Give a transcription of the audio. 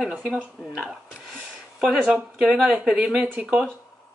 Y no hicimos nada. Pues eso, que vengo a despedirme, chicos.